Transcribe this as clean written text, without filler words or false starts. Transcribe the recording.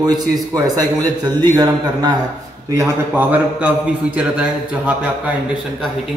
कोई चीज़ को ऐसा है कि मुझे जल्दी गर्म करना है तो यहाँ पे पावर का भी फीचर रहता है, जहाँ पे आपका इंडक्शन का हीटिंग।